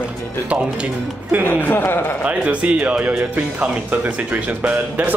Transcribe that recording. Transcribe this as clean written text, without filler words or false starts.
The tonking. I like to see your twin come in certain situations, but that's